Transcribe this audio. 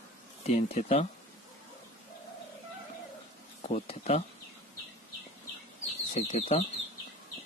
Tan theta, cot theta, sec theta.